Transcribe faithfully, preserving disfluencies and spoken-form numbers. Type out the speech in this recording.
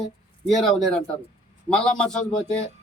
ఏ రావు లేరు అంటారు. మళ్ళా మరుసటి పోతే.